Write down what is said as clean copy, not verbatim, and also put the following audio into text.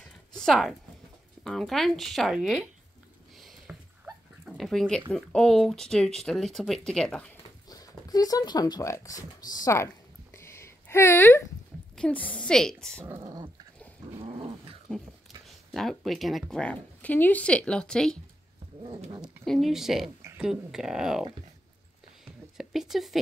So I'm going to show you if we can get them all to do just a little bit together, because it sometimes works. So, who can sit? No, we're going to growl. Can you sit, Lottie? Can you sit? Good girl. It's a bit of